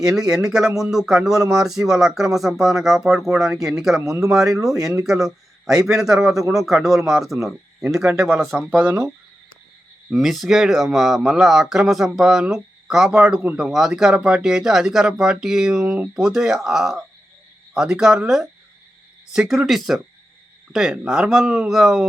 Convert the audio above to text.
ఎన్నికల ముందు కండువలు మార్చి వాళ్ళ అక్రమ సంపాదన కాపాడుకోవడానికి ఎన్నికల ముందు మారిళ్ళు, ఎన్నికలు అయిపోయిన తర్వాత కూడా కండువలు మారుతున్నారు. ఎందుకంటే వాళ్ళ సంపదను మిస్గైడ్, మళ్ళీ అక్రమ సంపాదనను కాపాడుకుంటాం. అధికార పార్టీ అయితే అధికార పార్టీ పోతే అధికారులే సెక్యూరిటీ ఇస్తారు. అంటే నార్మల్గా.